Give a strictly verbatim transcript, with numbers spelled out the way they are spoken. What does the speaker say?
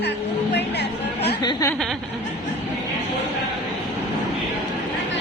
ગુરુ.